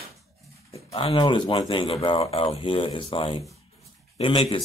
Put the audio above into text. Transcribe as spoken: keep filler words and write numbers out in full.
I noticed one thing about out here, it's like they make it